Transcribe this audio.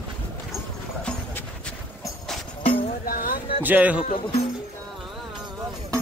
जय हो प्रभु।